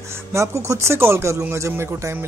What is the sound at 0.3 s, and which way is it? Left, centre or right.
Speech, right.